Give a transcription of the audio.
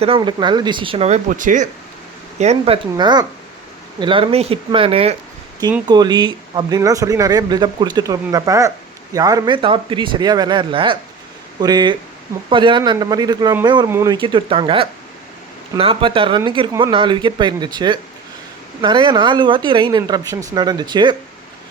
உங்களுக்கு நல்ல டிசிஷனாகவே போச்சு. ஏன்னு பார்த்தீங்கன்னா எல்லாருமே ஹிட்மேனு, கிங் கோலி அப்படின்லாம் சொல்லி நிறைய பில்டப் கொடுத்துட்டு இருந்தப்ப யாருமே டாப் 3 சரியாக விளையாடல. ஒரு 30 ரன் அந்த மாதிரி இருக்கலாமே ஒரு 3 விக்கெட் விட்டாங்க. 46 ரன்னுக்கு இருக்கும்போது 4 விக்கெட் போயிருந்துச்சு. நிறைய 4 வாட்டி ரெயின் இன்ட்ரப்ஷன்ஸ் நடந்துச்சு.